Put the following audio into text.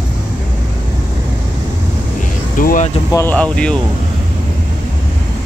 Dua jempol audio.